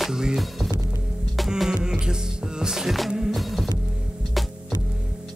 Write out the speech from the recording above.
Sweet kisses given.